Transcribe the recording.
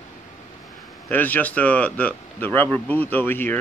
There's just the rubber boot over here.